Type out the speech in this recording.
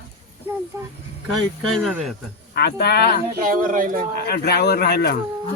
काय काय झालंय आता? आता ड्रायव्हर राहिला.